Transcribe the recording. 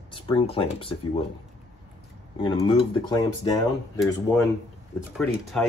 Spring clamps, if you will. We're gonna move the clamps down. There's one that's pretty tight.